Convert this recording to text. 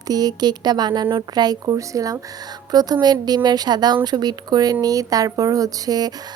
দিয়ে কেকটা বানানোর ট্রাই করছিলাম। প্রথমে ডিমের সাদা অংশ বিট করে নিই, তারপর হচ্ছে।